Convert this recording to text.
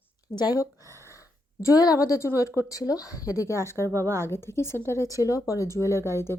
যাই হোক, জুয়েল আমাদের জন্য ওয়েট করছিল। এদিকে আশকার বাবা আগে থেকেই সেন্টারে ছিল, পরে জুয়েলের গাড়িতে।